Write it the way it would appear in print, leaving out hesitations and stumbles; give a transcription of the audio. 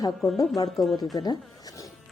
ಹಾಕ್ಕೊಂಡು ಮಾಡ್ಕೋಬೋದು ಇದನ್ನು.